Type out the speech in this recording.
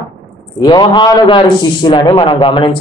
యోహాను గారి శిష్యులని మనం గమనించాలి.